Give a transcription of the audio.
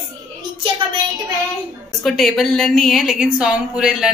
नीचे कमेंट में। उसको टेबल लर्न नहीं है, लेकिन सॉन्ग पूरे लर्न।